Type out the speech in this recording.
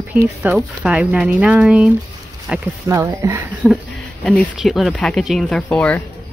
Piece soap, $5.99. I could smell it. And these cute little packagings are for.